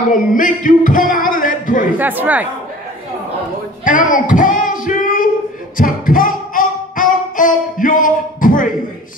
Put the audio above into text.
I'm going to make you come out of that grave. That's right. And I'm going to cause you to come up out of your graves.